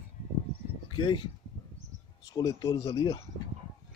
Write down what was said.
Ok? Os coletores ali, ó.